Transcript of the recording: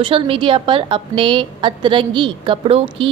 Social media पर अपने अतरंगी कपड़ों की।